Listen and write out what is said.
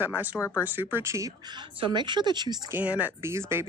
At my store for super cheap. So make sure that you scan these baby.